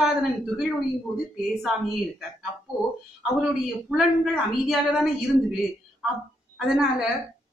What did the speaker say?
துகில் உரியும் போது பேசாமையே இருக்கார். அப்போ அவருடைய புலன்கள் அமைதியாக தானே இருந்தது. அதனால.